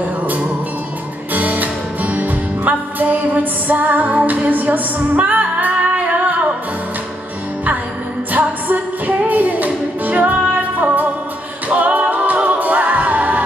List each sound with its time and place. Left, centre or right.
1.3 s music: right
8.3 s music: right
11.7 s music: right